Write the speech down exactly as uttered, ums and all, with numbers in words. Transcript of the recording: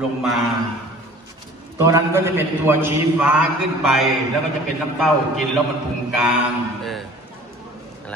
ลงมา ตัวนั้นก็จะเป็นตัวชี้ฟ้าขึ้นไป แล้วก็จะเป็นน้ำเต้ากินแล้วมันพุงกลาง เออ